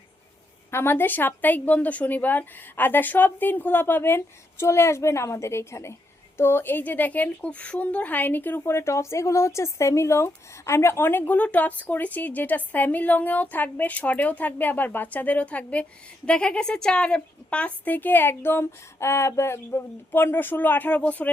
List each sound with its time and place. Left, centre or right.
0.7 s speech: left